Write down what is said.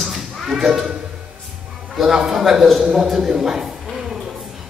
To get to. Then I found that there's nothing in life.